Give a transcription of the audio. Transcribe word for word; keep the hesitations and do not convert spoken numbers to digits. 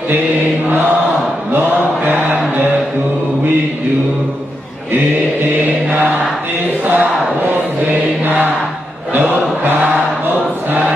တေနောလောကတကုဝိတုဧတေနသစ္စာဝဇေနဒုက္ခမုစ္ဆ